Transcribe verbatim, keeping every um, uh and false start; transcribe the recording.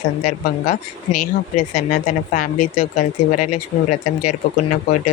సందర్భంగా స్నేహ ప్రసన్న తన ఫ్యామిలీతో కలిసి వరలక్ష్మి వ్రతం జరుపుకున్న ఫోటో.